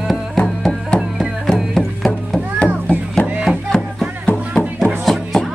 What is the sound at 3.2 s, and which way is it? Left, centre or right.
Music, left.